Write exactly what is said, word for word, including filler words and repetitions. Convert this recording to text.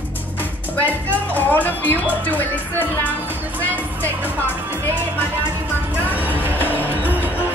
Welcome all of you to Elixir Labs presents Technopark Today, Malayali Mantra.